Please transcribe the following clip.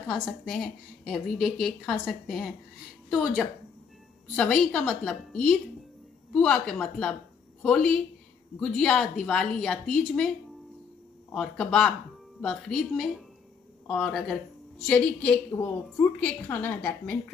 खा सकते हैं, एवरीडे केक खा सकते हैं। तो जब सवई का मतलब ईद, पुआ के मतलब होली, गुजिया दिवाली या तीज में, और कबाब बकरीद में, और अगर चेरी केक वो फ्रूट केक खाना है that mean.